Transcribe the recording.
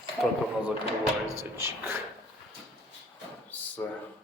Так вона закривається. Чик. Все.